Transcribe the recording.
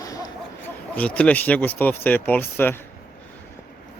Że tyle śniegu spadło w całej Polsce.